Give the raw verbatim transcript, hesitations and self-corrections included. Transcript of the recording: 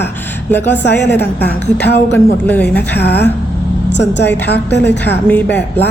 แล้วก็ไซส์อะไรต่างๆ คือเท่ากันหมดเลยนะคะ สนใจทักได้เลยค่ะ มีแบบละ